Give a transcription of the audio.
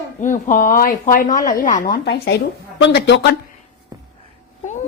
เออพลอยพลอยนอนแล้วอีหลานอนไปใส่ดูเบิ่งกระจกก่อน